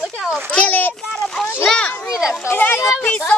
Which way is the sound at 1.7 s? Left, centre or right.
Centre.